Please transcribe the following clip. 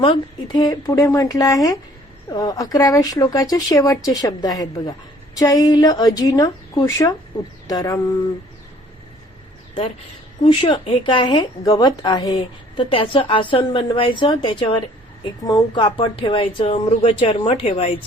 मग इथे पुढे म्हटलं आहे, 11व्या श्लोकाचे शेवटचे शब्द आहेत बघा, चैल अजिन कुश उत्तरम. तर कुश हे काय आहे? गवत आहे. तर त्याचं आसन बनवायचं, त्याच्यावर एक मऊ कापड ठेवायचं, मृगचर्म ठेवायचं.